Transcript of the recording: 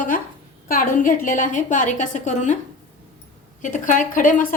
बघा काढून घेतलेलं आहे बारीक असं करून. हे तर काय खडे मसाले.